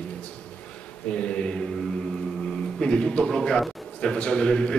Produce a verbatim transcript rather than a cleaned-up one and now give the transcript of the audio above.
E, quindi tutto bloccato, stiamo facendo delle riprese.